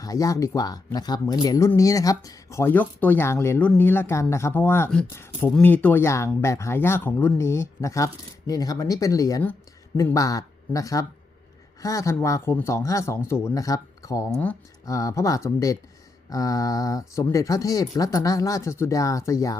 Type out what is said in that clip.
หายากดีกว่านะครับ เหมือนเหรียญรุ่นนี้นะครับ ขอยกตัวอย่างเหรียญรุ่นนี้ละกันนะครับ เพราะว่า ผมมีตัวอย่างแบบหายากของรุ่นนี้นะครับ นี่นะครับอันนี้เป็นเหรียญ1 บาทนะครับ 5 ธันวาคม 2520 นะครับ ของพระบาทสมเด็จ สมเด็จพระเทพรัตนราชสุดาสยา